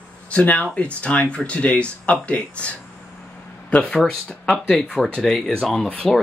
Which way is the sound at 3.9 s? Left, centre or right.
Centre.